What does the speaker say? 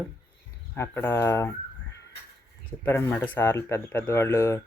అక్కడ చెప్పారనమాట సార్లు, పెద్ద పెద్ద వాళ్ళు.